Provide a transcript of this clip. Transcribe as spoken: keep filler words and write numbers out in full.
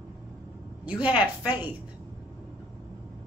You had faith.